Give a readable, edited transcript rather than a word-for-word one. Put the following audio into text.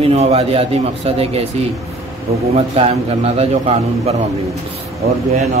नौआबादियाती मकसद एक ऐसी हुकूमत कायम करना था जो कानून पर मबनी हो और जो है।